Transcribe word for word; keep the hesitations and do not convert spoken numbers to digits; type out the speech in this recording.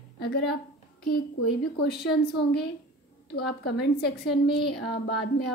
अगर आपके कोई भी क्वेश्चंस होंगे तो आप कमेंट सेक्शन में बाद में।